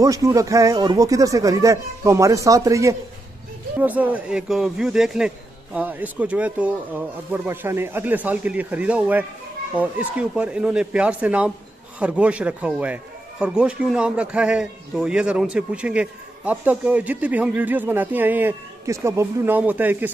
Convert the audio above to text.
खरगोश क्यों रखा है और वो किधर से खरीदा है, तो हमारे साथ रहिए। एक व्यू देख लें। इसको जो है तो अकबर बादशाह ने अगले साल के लिए ख़रीदा हुआ है और इसके ऊपर इन्होंने प्यार से नाम खरगोश रखा हुआ है। खरगोश क्यों नाम रखा है तो ये ज़रा उनसे पूछेंगे। अब तक जितने भी हम वीडियोस बनाते आए हैं, किसका बबलू नाम होता है, किस।